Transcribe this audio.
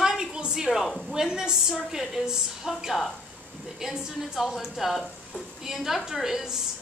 Time equals 0, when this circuit is hooked up, the instant it's all hooked up, the inductor is